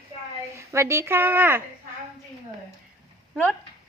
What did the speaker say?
สวัสดีค่ะ เช้าจริงเลย รถ